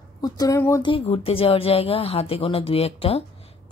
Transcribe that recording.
উত্তরার মধ্যে ঘুরতে যাওয়ার জায়গা হাতে গোনা দুই একটা।